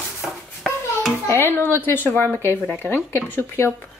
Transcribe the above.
En ondertussen warm ik even lekker een kippensoepje op.